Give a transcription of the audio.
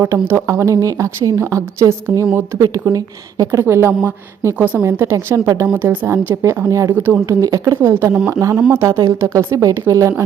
అవడంతో అవనిని అక్షయ్ను హగ్ చేసుకుని ముద్దు పెట్టుకుని, ఎక్కడికి వెళ్ళామ్మా, నీకోసం ఎంత టెన్షన్ పడ్డామో తెలుసా అని చెప్పి అవని అడుగుతూ ఉంటుంది. ఎక్కడికి వెళ్తానమ్మా, నానమ్మ తాతయ్యలతో కలిసి బయటికి వెళ్ళాను.